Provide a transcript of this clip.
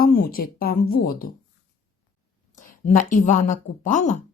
Мутять там воду. На Івана Купала.